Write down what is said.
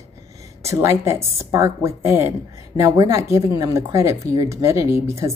to light that spark within. Now, we're not giving them the credit for your divinity because